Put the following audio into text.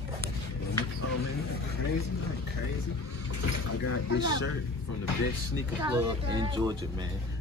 Oh man, crazy, not crazy. I got this shirt from the best sneaker plug in Georgia, man.